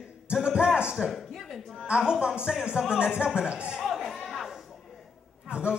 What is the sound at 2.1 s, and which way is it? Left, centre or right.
A man's voice, centre.